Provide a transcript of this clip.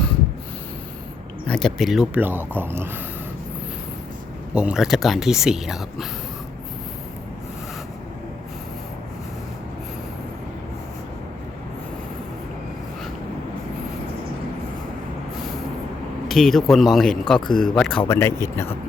น่าจะเป็นรูปหล่อของ องค์รัชกาลที่ 4 นะครับ ที่ทุกคนมองเห็นก็คือวัดเขาบันไดอิฐนะครับ